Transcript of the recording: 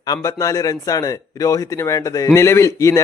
54 റൺസാണ് രോഹിത്തിന് വേണ്ടത്. നിലവിൽ ഈ